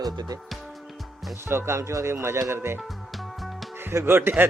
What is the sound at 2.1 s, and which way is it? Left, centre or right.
Speech, right.